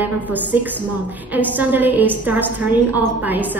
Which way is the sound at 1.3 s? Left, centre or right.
Centre.